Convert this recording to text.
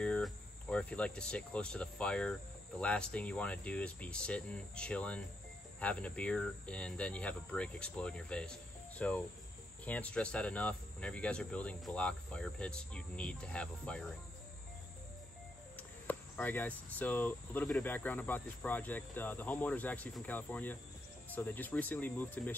Or if you like to sit close to the fire, the last thing you want to do is be sitting, chilling, having a beer, and then you have a brick explode in your face. So can't stress that enough. Whenever you guys are building block fire pits, you need to have a fire ring. All right, guys, so a little bit of background about this project. The homeowner is actually from California. So they just recently moved to Michigan.